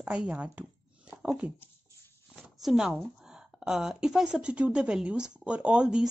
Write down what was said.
IR2. Okay, so now if I substitute the values for all these